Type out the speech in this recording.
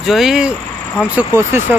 जो ही हमसे कोशिश।